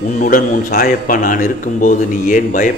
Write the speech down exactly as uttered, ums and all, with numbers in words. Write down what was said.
உன்னுடன் உன் சாயப்பா நான் இருக்கும்போது நீ ஏன் பய?